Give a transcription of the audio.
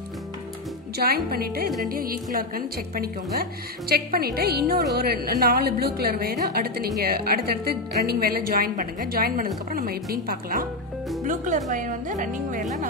Join பண்ணிவிட்டு இது ரெண்டையும் ஈக்குவலாக இருக்கான்னு செக் பண்ணிக்கோங்க. செக் பண்ணிவிட்டு இன்னொரு ஒரு 4 ப்ளூ கலர் வயரை அடுத்து நீங்கள் அடுத்தடுத்து ரன்னிங் வயரில் ஜாயின் பண்ணுங்கள். ஜாயின் பண்ணதுக்கப்புறம் நம்ம எப்படின்னு பார்க்கலாம். Blue colour wire வந்து ரன்னிங் வயரில் நான்